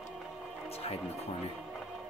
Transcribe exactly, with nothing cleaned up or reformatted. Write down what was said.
Let's hide in the corner.